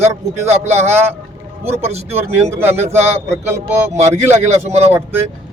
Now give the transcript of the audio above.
कोटीचा आपला हा पूर परिस्थितीवर नियंत्रण आणण्याचा प्रकल्प मार्गी लागेल असं मला वाटतंय.